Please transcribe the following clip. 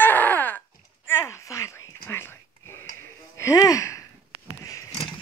Finally, finally.